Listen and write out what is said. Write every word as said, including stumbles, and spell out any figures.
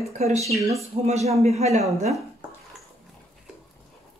Karışımımız homojen bir hal aldı.